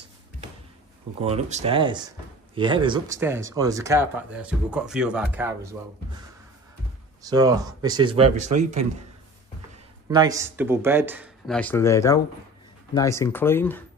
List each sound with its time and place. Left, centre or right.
1.2 s speech: centre
7.2 s a man's voice: centre
10.0 s speech: centre